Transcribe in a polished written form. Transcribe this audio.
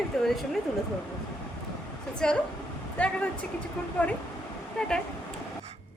তোমাদের সামনে তুলে ধরবো। তো চলো, দেখা হচ্ছে কিছুক্ষণ পরে। টাটা।